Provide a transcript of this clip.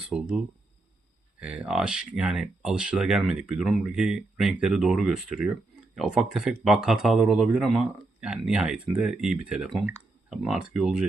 Olduğu aşık yani alışılagelmedik bir durum ki renkleri doğru gösteriyor. Ya ufak tefek bug hatalar olabilir ama yani nihayetinde iyi bir telefon. Ya bunu artık yolcu.